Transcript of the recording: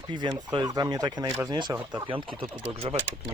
Więc to jest dla mnie takie najważniejsze, choć te piątki to tu dogrzewać, to tu.